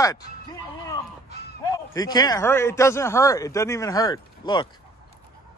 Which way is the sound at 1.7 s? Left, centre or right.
Centre.